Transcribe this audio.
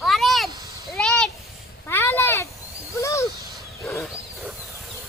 Orange, red, violet, blue.